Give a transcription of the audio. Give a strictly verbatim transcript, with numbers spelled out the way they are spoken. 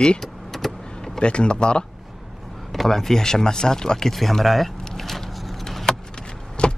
فيه بيت النظارة، طبعا فيها شماسات وأكيد فيها مراية.